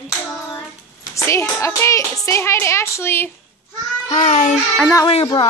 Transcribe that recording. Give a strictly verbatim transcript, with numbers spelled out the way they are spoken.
Say, okay, say hi to Ashley. Hi. I'm not wearing a bra.